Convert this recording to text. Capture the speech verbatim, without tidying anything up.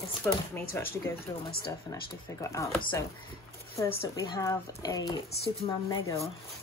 It's fun for me to actually go through all my stuff and actually figure it out. So first up we have a Superman Mego.